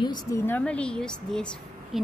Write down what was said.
They normally use this in